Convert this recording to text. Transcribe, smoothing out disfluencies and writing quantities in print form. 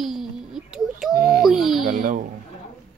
Galaw.